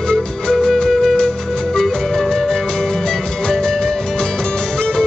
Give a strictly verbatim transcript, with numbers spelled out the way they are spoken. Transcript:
(no speech)